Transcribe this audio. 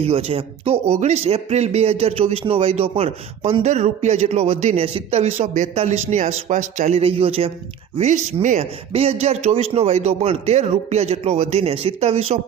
રહ્યો છે. તો 19 એપ્રિલ 2024નો વાયદો પણ 15 રૂપિયા જેટલો વધીને 2742ની આસપાસ ચાલી રહ્યો છે. 20 મે 2024નો વાયદો પણ 13 રૂપિયા જેટલો વધીને 2700.